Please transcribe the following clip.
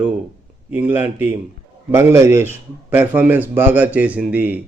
England team. Bangladesh performance బాగా చేసింది.